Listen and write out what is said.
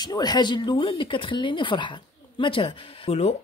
شنو الحاجة الأولى اللي كتخليني فرحان؟ مثلا نقولوا.